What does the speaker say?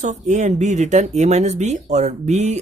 Of A and B return A minus B or B.